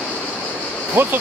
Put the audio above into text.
Вот,